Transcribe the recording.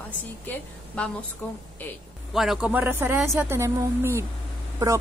Así que vamos con ello. Bueno, como referencia tenemos mi propia.